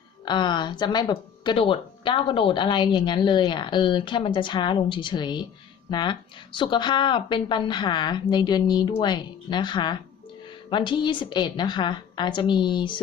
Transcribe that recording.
จะไม่แบบกระโดดก้าวกระโดดอะไรอย่างนั้นเลยอ่ะเออแค่มันจะช้าลงเฉยๆนะ สุขภาพเป็นปัญหาในเดือนนี้ด้วยนะคะ วันที่ 21 นะคะ อาจจะมี